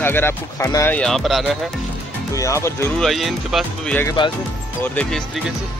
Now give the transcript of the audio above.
अगर आपको खाना है, यहाँ पर आना है तो यहाँ पर ज़रूर आइए इनके पास, भैया के पास। और देखिए इस तरीके से।